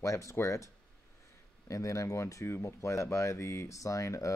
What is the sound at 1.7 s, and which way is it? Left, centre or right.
Speech, left.